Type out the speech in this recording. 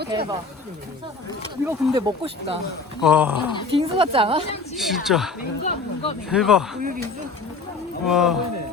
대박. 이거 근데 먹고 싶다. 와, 빙수 같지 않아? 진짜 대박. 와.